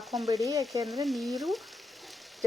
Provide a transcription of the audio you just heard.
ಹಾಕ್ಕೊಂಬಿಡಿ, ಯಾಕೆಂದರೆ ನೀರು.